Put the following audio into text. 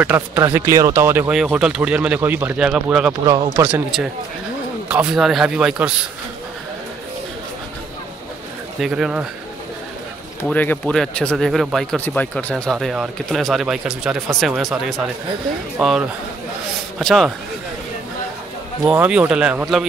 Traffic clear होता हुआ देखो, ये होटल थोड़ी देर में देखो अभी भर जाएगा पूरा का पूरा, ऊपर से नीचे। काफ़ी सारे हैवी बाइकर्स देख रहे हो ना, पूरे के पूरे अच्छे से देख रहे हो, बाइकर्स ही बाइकर्स हैं सारे यार। कितने सारे बाइकर्स बेचारे फंसे हुए हैं सारे के सारे। और अच्छा वहाँ भी होटल है, मतलब।